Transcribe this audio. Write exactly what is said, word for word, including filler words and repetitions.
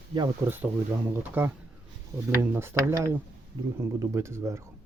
Я використовую два молотка. Одним наставляю, другим буду бити зверху.